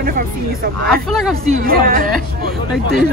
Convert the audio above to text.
If I've seen you somewhere. I feel like I've seen you somewhere. Like deja.